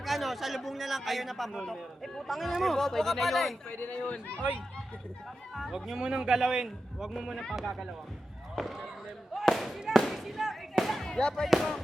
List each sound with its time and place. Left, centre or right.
0.0 s speech: centre
3.8 s speech: left
5.5 s speech: centre
6.0 s a man's voice: centre
8.6 s speech: centre
9.3 s a sound: centre
10.1 s fireworks: centre
11.4 s speech: centre